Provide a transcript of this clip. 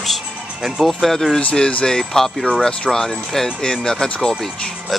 And Bullfeathers is a popular restaurant in Pensacola Beach.